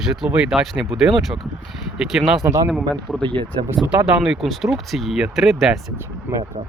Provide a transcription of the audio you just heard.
Житловий дачний будиночок, який в нас на даний момент продається. Висота даної конструкції є 3,10 метра.